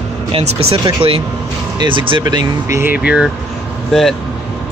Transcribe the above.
And specifically is exhibiting behavior that